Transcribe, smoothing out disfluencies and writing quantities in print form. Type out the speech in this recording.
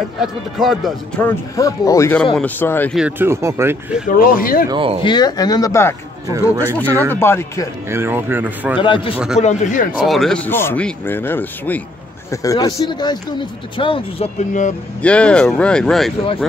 That's what the car does. It turns purple. Oh, you got them on the side here too, all right. They're all here, here, and in the back. So yeah, this was an underbody kit. And they're all here in the front. That I just put under here. And oh, this is sweet, man. That is sweet. And I see the guys doing this with the Challengers up in. Yeah, right. So